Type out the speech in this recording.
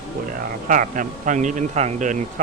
ป่วยอาพาธนะครับทางนี้เป็นทางเดินเข้า